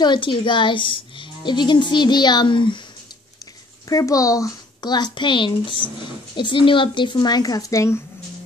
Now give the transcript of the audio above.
Show it to you guys. If you can see the purple glass panes, it's a new update for Minecraft thing.